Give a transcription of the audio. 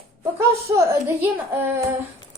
Поки що даємо.